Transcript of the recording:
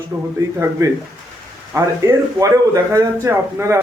হতেই থাকবে। আর এর পরেও দেখা যাচ্ছে আপনারা।